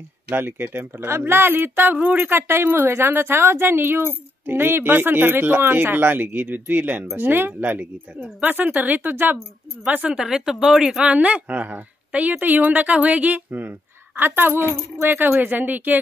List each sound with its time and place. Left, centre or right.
0.3 s a woman's voice: right
10.1 s speech: centre
11.1 s a woman's voice: right